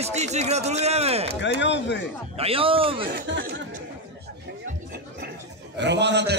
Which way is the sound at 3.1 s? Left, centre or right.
Right.